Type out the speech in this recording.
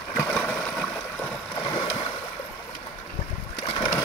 (no speech)